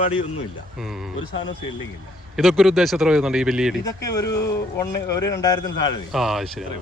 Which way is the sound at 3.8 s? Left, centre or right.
Centre.